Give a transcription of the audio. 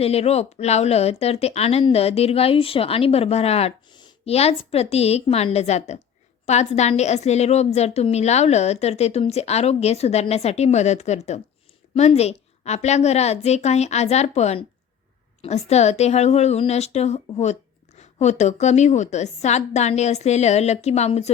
असलेले रोप लावलं तर ते आनंद, दीर्घायुष्य आणि भरभराट याच प्रतीक मानलं जातं. 5 दांडे असलेले रोप जर तुम्ही लावलं तर ते तुमचे आरोग्य सुधारण्यासाठी मदत करतं. म्हणजे आपल्या घरात जे काही आजारपण असतं ते हळूहळू नष्ट होतं, कमी होतं. 7 दांडे असलेलं लकी बांबूचं.